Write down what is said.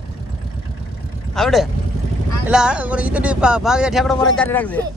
આવડે? એટલે ઈ તો ભાગ ઠેકડો મારે તારી રાખજે.